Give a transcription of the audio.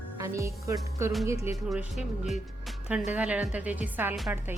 आणि कट करून घेतले थोडेसे, म्हणजे थंड झाल्यानंतर त्याची साल काढता येईल.